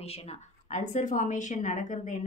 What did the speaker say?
Ulcer formation நடக்கிறது என்ன?